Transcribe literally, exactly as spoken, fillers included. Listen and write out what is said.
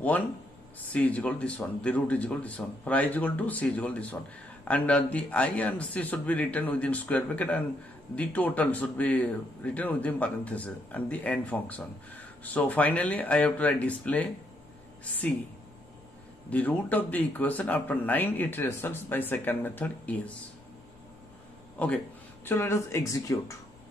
one, C is equal to this one, the root is equal to this one. For I is equal to C is equal to this one. And uh, the I and C should be written within square bracket, and the total should be written within parenthesis and the end function. So finally I have to write display C. The root of the equation after nine iterations by second method is. Okay, so let us execute.